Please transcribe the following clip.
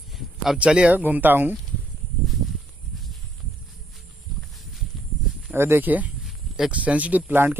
अब चलिए घूमता हूँ। देखिए एक सेंसिटिव प्लांट के।